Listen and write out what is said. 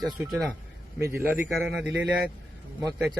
सूचना मी जिल्हाधिकाऱ्यांना दिलेल्या आहेत. मग त्याच्या.